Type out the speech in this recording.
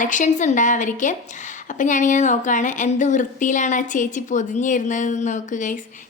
Collections ഉണ്ട് അവർക്ക്. അപ്പം ഞാനിങ്ങനെ നോക്കുകയാണ്, എന്ത് വൃത്തിയിലാണ് ആ ചേച്ചി പൊതിഞ്ഞ് തരുന്നതെന്ന് നോക്ക് ഗൈസ്.